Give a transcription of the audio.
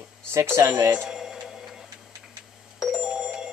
600.